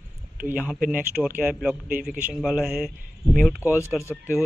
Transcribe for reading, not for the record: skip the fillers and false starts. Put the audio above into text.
तो यहाँ पे नेक्स्ट और क्या है, ब्लॉक नोटिफिकेशन वाला है, म्यूट कॉल्स कर सकते हो।